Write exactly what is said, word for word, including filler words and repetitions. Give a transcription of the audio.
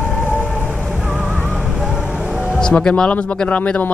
Semakin malam semakin ramai teman-teman.